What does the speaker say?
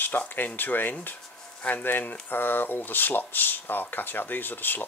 Stuck end to end, and then all the slots are cut out. These are the slots.